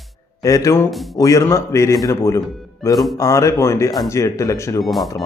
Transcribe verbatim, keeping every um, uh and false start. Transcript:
ഏറ്റവും ഉയർന്ന വേരിയന്റിന് പോലും വെറും ആറ് പോയിന്റ് അഞ്ച് എട്ട് ലക്ഷം രൂപ മാത്രമാണ്.